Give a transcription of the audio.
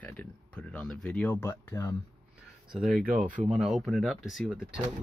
I didn't put it on the video, but so there you go. If we want to open it up to see what the tilt